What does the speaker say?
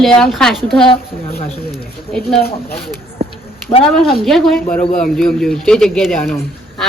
લેવાનું ખાસું થ. એટલે બરાબર સમજ્યા કોઈ? બરોબર, સમજ્યું સમજ્યું. કઈ જગ્યાએ જવાનું?